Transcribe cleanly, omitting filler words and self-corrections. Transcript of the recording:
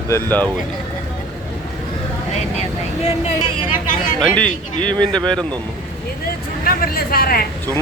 ഇതെല്ലാം ആവോലി. ആന്റി, ഈ മീനിന്റെ പേരെന്തോന്നു? ഇത് ചുണ്ടമ്പരല്ലേ സാറേ.